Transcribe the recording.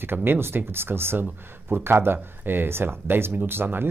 Fica menos tempo descansando por cada, sei lá, 10 minutos da análise.